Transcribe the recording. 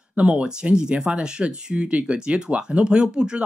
那么我前几天发在社区这个截图啊，很多朋友不知道。